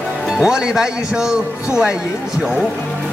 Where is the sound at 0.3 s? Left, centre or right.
Centre.